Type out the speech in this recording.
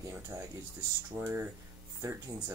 Gamer tag is Destroyer 13.